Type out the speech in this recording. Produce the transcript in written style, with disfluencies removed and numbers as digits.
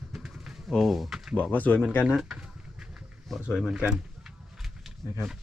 โอ้เบาะก็สวยเหมือนกันนะ เบาะสวยเหมือนกัน นะครับ